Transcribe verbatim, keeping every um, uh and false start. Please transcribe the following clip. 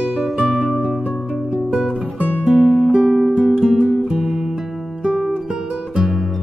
(no speech)